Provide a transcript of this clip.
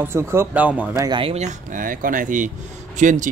Xương khớp, đau mỏi vai gáy các bác nhá. Đấy, con này thì chuyên trị.